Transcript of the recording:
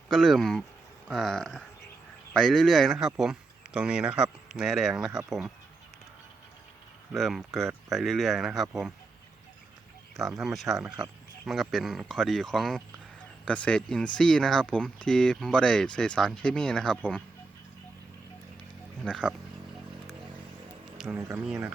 ก็เริ่ม ไปเรื่อยๆนะครับผมตรงนี้นะครับแหนแดงนะครับผม เริ่มเกิดไปเรื่อยๆนะครับผม ตามธรรมชาตินะครับ มันก็เป็นข้อดีของ เกษตรอินทรีย์นะครับผมที่บ่ได้ใส่สารเคมีนะครับผม นะครับ ตรงนี้ก็มีนะ